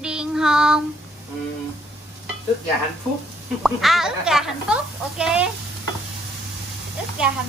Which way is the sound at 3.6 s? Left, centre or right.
Centre.